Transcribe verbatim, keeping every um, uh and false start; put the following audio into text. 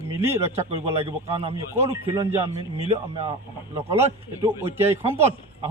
মিলি ৰক্ষা কৰিব লাগিব, কাৰণ আমি সকলো খিলঞ্জীয়া মিলি সকলৰ এইটো ঐতিহাসিক সম্পদ।